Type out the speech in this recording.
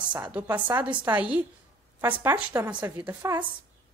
O passado está aí, faz parte da nossa vida, faz.